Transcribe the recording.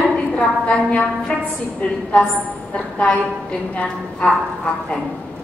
Diterapkannya fleksibilitas terkait dengan hak paten.